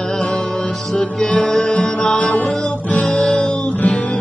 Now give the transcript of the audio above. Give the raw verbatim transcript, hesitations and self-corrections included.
Yes, again I will build you.